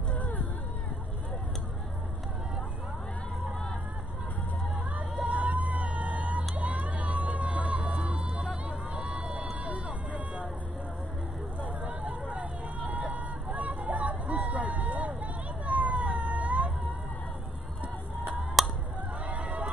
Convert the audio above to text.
Two strikes.